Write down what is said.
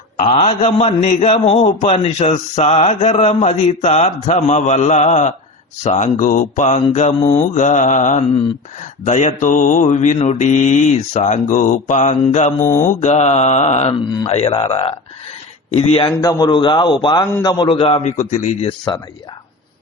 ఆగమ నిగమోపనిష సాగరమదితార్థమవల సాంగోపాంగముగాన్ దయతో వినుడి సాంగోపాంగముగాన్. అయ్యలారా, ఇది అంగములుగా ఉపాంగములుగా మీకు తెలియజేస్తానయ్యా.